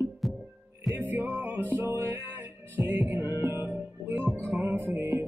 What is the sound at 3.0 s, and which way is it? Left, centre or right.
Music, right.